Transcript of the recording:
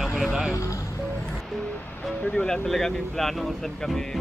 Muna tayo. Actually, wala talaga kaming plano kung saan kami.